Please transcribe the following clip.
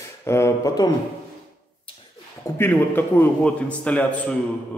Потом купили вот такую вот инсталляцию.